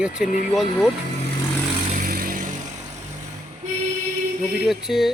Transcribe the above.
হচ্ছে নীলগঞ্জ রোড। ছবিটি হচ্ছে।